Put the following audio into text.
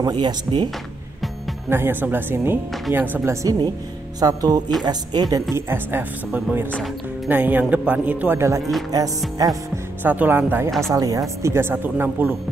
Sama ISD. Nah, yang sebelah sini satu ISE dan ISF pemirsa. Nah, yang depan itu adalah ISF satu lantai Azalea 3160.